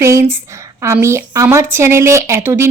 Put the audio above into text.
friends, আমি আমার চ্যানেলে এতদিন